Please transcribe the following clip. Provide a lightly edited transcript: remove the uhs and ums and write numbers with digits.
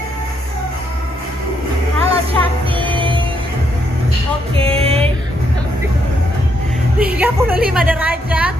Halo cantik. Oke. 35 derajat.